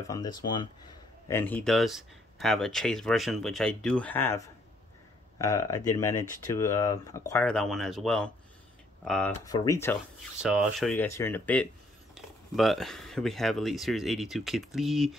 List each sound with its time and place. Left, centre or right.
0.0 s speech: centre
10.4 s speech: centre